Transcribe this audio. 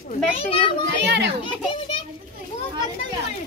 Back to you.